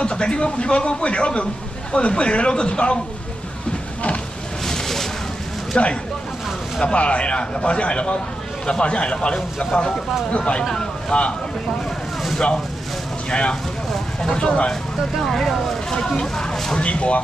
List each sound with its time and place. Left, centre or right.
0.0 s a man's voice: left
4.6 s a sound: centre
5.7 s a man's voice: left
10.7 s speech: left
13.3 s a man's voice: left
15.3 s speech: centre
15.9 s speech: left
16.7 s a man's voice: left